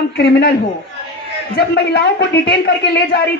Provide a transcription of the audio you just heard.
Criminal हो। जब महिलाओं को डिटेन करके ले जा रही।